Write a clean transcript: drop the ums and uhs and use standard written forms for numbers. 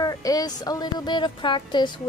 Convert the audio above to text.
Is a little bit of practice.